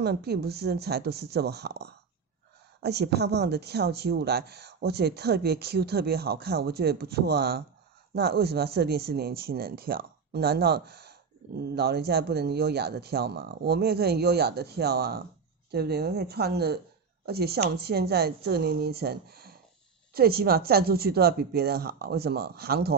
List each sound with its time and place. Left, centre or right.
0.0 s a woman's voice: right